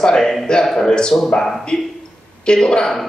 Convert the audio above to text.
Trasparente attraverso bandi che dovranno